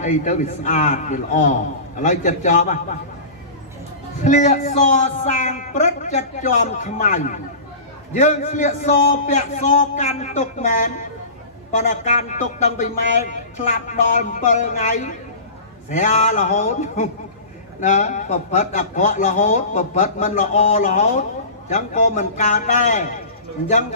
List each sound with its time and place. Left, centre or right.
0.0 s a man's voice: left
4.2 s a man's voice: left